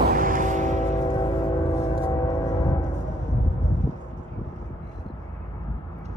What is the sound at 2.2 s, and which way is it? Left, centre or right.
Train, centre.